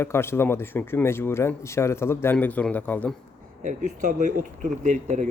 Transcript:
Karşılamadı çünkü mecburen işaret alıp delmek zorunda kaldım. Evet, üst tablayı oturtturduk deliklere.